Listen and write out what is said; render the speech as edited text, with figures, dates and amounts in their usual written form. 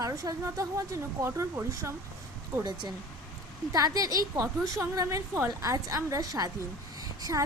ভারত স্বাধীনতা হওয়ার জন্য কঠোর পরিশ্রম করেছেন। তাদের এই কঠোর সংগ্রামের ফল আজ আমরা স্বাধীন।